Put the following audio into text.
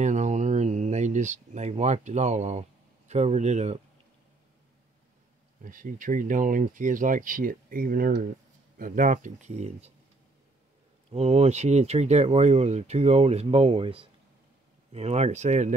On her, and they wiped it all off, covered it up. And she treated all them kids like shit, even her adopted kids. The only one she didn't treat that way was her two oldest boys. And like I said,